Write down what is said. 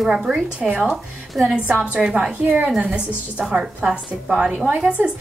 Rubbery tail, but then it stops right about here, and then this is just a hard plastic body. Well, I guess